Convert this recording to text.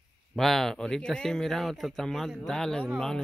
Va, ahorita sí, mira, otro tamal, dale, hermano.